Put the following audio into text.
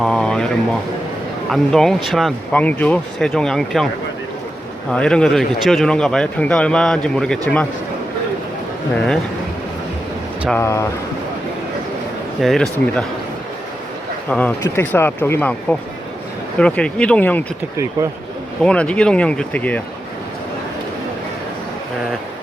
이런 뭐 안동, 천안, 광주, 세종, 양평 이런 것들 이렇게 지어주는가 봐요. 평당 얼마인지 모르겠지만, 네. 자, 예, 이렇습니다. 주택사업 쪽이 많고, 이렇게 이동형 주택도 있고요. 이거는 아직 이동형 주택이에요. 예.